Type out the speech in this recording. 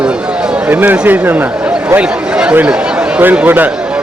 என்ன விசேஷம்னா? கோயில். கோயிலுக்கு, கோயில் கூட.